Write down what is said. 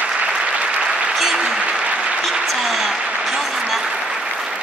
9番ピッチャー京山。